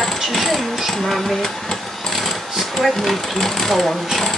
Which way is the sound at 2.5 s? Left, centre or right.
Centre.